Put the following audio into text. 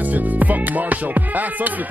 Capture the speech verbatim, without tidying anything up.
Fuck Marshall. Ask us if